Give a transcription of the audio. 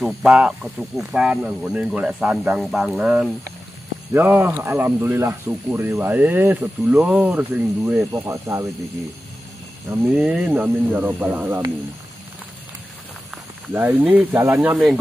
Cupak kecukupan anggone golek sandang pangan. Ya alhamdulillah, syukuri wae sedulur sing duwe pokok sawit iki. Amin amin ya rabbal alamin. Lah, ini jalannya.